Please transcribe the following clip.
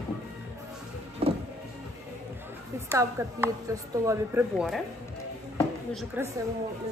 Підставка під столові прибори. Дуже красивому.